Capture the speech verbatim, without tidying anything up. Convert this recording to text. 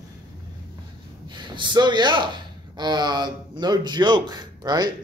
So yeah, uh, no joke, right?